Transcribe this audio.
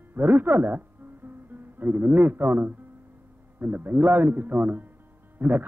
വെറും ഇഷ്ടമല്ല, എനിക്ക് നിന്നെ ഇഷ്ടമാണ്, നിന്റെ ബംഗ്ലാവ് എനിക്കിഷ്ടമാണ്, നിന്റെ